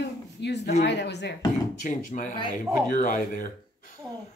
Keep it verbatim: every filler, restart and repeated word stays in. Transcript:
You- Used the eye that was there. You changed my eye and put your eye there. Oh.